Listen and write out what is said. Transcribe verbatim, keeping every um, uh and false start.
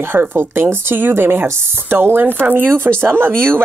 Hurtful things to you. They may have stolen from you. For some of you,